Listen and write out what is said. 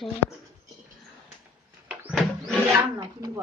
না।